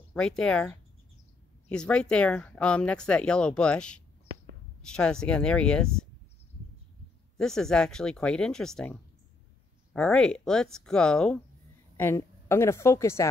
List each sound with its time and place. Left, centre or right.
0.1 s speech: centre
7.3 s speech: centre
9.9 s a woman's voice: centre